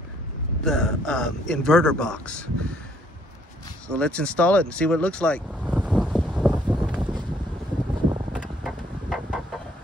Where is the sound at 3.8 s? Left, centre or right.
Centre.